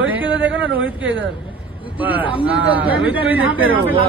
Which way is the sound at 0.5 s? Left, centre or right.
Right.